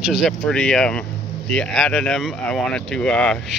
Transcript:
Which is it for the Adenium I wanted to